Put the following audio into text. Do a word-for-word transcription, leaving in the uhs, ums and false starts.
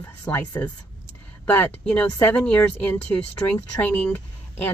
Slices. But, you know, seven years into strength training and